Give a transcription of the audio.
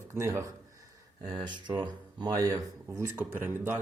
В книгах, що має вузькопірамідальну.